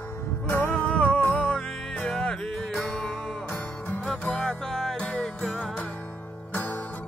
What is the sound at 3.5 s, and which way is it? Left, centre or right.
Music, left.